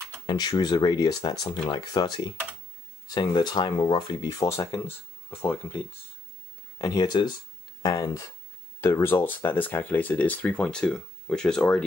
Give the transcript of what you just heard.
and choose a radius that's something like 30, saying the time will roughly be 4 seconds before it completes. And here it is, and the result that this calculated is 3.2, which is already